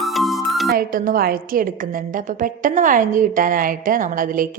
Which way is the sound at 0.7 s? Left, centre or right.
Right.